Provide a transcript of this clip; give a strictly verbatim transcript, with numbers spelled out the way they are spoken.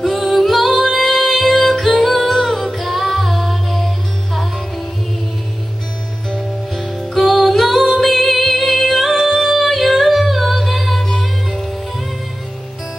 埋もれゆく枯れ葉にこの身を委ねて。